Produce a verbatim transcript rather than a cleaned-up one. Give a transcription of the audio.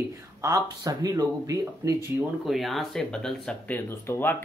आप सभी लोग भी अपने जीवन को यहाँ से बदल सकते हैं दोस्तों। वाकई।